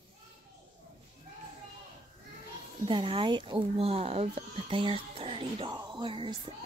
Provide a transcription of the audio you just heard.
That I love, but they are $30.